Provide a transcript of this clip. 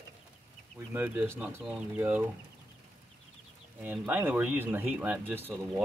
We moved this not too long ago, and mainly we're using the heat lamp just so the